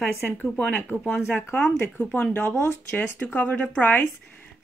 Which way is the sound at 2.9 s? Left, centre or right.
Left.